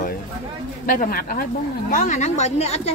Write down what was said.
បេះប្រមាត់អស់ហើយបង។ បងអាហ្នឹងបើអ្នកអត់ចេះ។